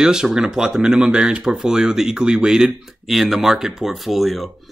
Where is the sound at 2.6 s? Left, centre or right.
Centre.